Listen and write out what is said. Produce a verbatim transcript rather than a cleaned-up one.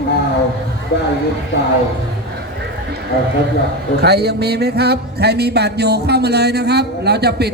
เอาได้หรือเปล่า เอาสำหรับ ใครยังมีไหมครับ ใครมีบัตรอยู่เข้ามาเลยนะครับ เราจะปิด